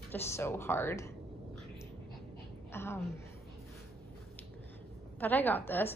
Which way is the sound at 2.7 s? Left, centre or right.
Centre.